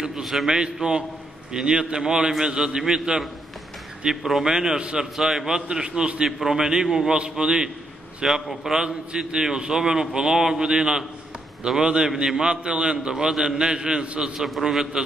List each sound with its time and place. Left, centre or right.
0.2 s a man's voice: centre
0.5 s a man's voice: centre
4.2 s a man's voice: centre
4.5 s a man's voice: centre
5.1 s a man's voice: centre
5.5 s a man's voice: centre
14.6 s a man's voice: centre